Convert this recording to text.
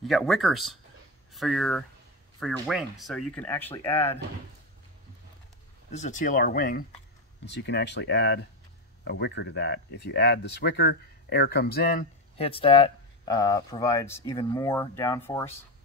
You got wickers for your wing, so you can actually add, this is a TLR wing, and so you can actually add a wicker to that. If you add this wicker, air comes in, hits that, provides even more downforce.